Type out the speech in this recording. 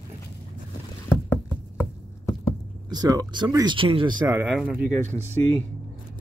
So somebody's changed this out. I don't know if you guys can see.